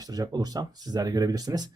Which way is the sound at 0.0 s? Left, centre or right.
Right.